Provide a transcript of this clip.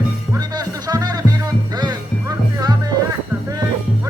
পরিবেশ দূষণের বিরুদ্ধে লড়তে হবে একসাথে।